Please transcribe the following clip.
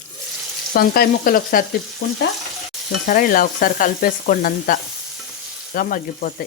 వంకాయ ముక్కలు ఒకసారి తిప్పుకుంటా చూసారా, ఇలా ఒకసారి కలిపేసుకోండి, అంతా మగ్గిపోతాయి.